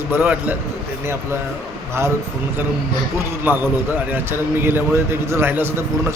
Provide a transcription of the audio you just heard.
बरं वाटलं, त्यांनी आपला भार पूर्ण करून भरपूर दूध मागवलं होतं आणि अचानक मी गेल्यामुळे ते जर राहिलं असतं तर पूर्ण.